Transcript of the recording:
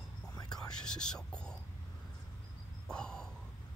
Oh my gosh, this is so cool. Oh.